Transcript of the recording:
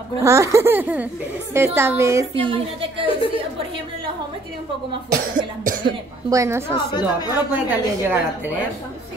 Esta vez sí. Imagínate que, por ejemplo, los hombres tienen un poco más fuerza que las mujeres. Bueno, eso sí. No, pero pueden también llegar a tener.